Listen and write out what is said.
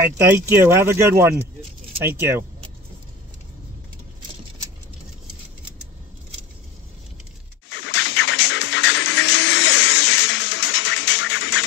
Thank you. Have a good one. Thank you.